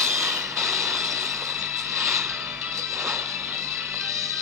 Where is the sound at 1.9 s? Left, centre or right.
Right.